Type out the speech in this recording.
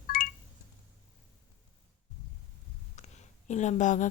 ఇలా బాగా.